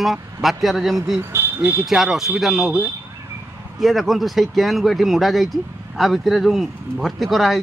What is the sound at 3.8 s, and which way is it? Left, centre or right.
Speech, centre.